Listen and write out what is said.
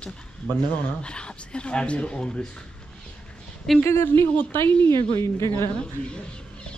बनने दो ना। आराम से, आराम से। At your own risk. इनके घर नहीं होता ही नहीं है कोई इनके घर, है ना?